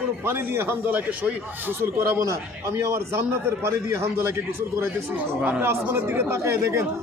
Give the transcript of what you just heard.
কোনো পানি দিয়ে হানজালাকে সই গোসল করাবো না, আমি আমার জান্নাতের পানি দিয়ে হানজালাকে গোসল করাইতেছি। আপনি আসমানের দিকে তাকায় দেখেন।